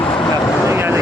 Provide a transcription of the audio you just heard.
Yaptığını.